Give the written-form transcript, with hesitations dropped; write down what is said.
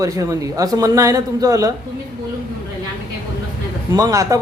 परिषदमध्ये, असं म्हणणं आहे ना तुमचं आलं? तुम्हीच बोलून घेऊन राहिले, आम्ही काही बोललोच नाही तसं. मग आता.